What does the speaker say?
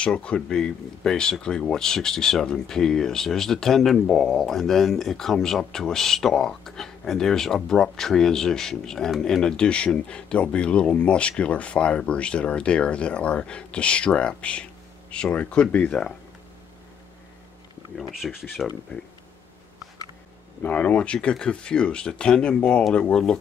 Could be basically what 67P is. There's the tendon ball, and then it comes up to a stalk, and there's abrupt transitions. And in addition, there'll be little muscular fibers that are there that are the straps. So it could be that, you know, 67P. Now, I don't want you to get confused. The tendon ball that we're looking